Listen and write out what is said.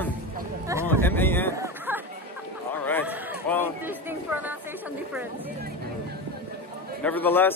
Oh, M-A-N. All right. Well, interesting pronunciation difference. Nevertheless,